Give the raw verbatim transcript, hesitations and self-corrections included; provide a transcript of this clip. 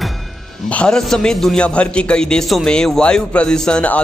भारत समेत दुनिया भर के कई देशों में वायु प्रदूषण।